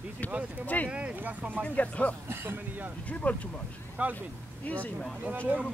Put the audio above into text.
Easy touch, come on, guys. You can get hurt. So many yards. You dribble too much. Calvin. Easy, man. Control.